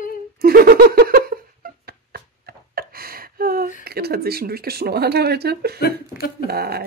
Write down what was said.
Grit hat sich schon durchgeschnurrt heute. Nein.